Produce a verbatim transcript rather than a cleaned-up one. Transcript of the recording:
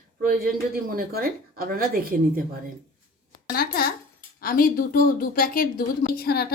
প্রয়োজন যদি মনে করেন আপনারা দেখে নিতে পারেন। ছানাটা আমি দুটো দু প্যাকেট দুধ, এই ছানাটা।